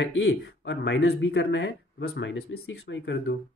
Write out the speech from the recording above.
ए और minus B करना है तो बस माइनस में 6y कर दो।